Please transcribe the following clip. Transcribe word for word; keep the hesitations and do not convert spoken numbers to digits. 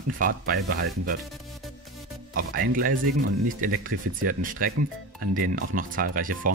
Fahrt beibehalten wird. Auf eingleisigen und nicht elektrifizierten Strecken, an denen auch noch zahlreiche